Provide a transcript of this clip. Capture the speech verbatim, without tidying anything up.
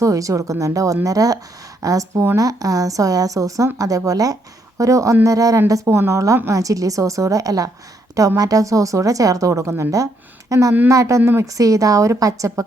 ഒഴിച്ച് കൊടുക്കുന്നുണ്ട്. ഒന്നര സ്പൂണ് സോയാ സോസും അതേപോലെ ഒരു ഒന്നര രണ്ട് സ്പൂണോളം ചില്ലി സോസൂടെ, അല്ല, ടൊമാറ്റോ സോസൂടെ ചേർത്ത് കൊടുക്കുന്നുണ്ട്. നന്നായിട്ടൊന്ന് മിക്സ് ചെയ്ത് ആ ഒരു പച്ചപ്പ്.